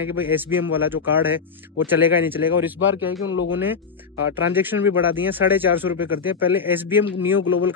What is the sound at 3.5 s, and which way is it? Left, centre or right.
Speech, centre.